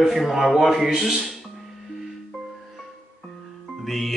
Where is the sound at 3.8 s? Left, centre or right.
Centre.